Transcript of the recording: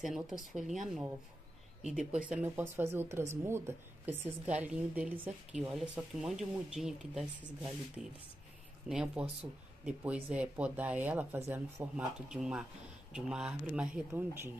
Outras folhinhas novas. E depois também eu posso fazer outras mudas com esses galinhos deles aqui. Olha só que monte de mudinha que dá esses galhos deles, né? Eu posso depois podar ela, fazer ela no formato de uma árvore mais redondinha.